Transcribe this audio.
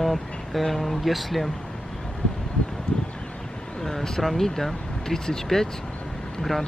Если сравнить, да, 35 градусов.